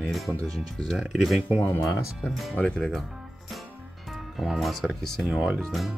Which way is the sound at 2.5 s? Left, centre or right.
Left.